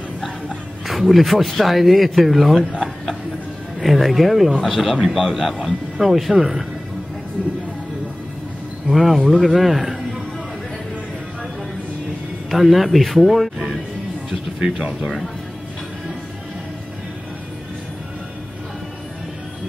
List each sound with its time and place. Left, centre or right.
0.8 s speech: centre
3.8 s speech: centre
8.8 s speech: centre
12.4 s speech: centre
14.6 s speech: centre